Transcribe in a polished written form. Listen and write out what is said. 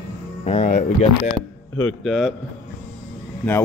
All right, we got that hooked up. Now